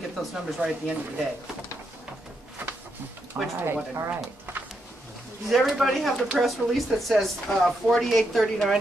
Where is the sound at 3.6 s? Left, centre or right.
Right.